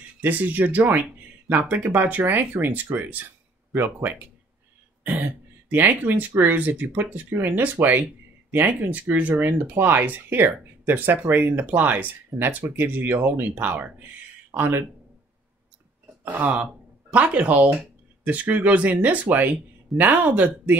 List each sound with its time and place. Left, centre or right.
0.2 s speech: right
16.3 s speech: right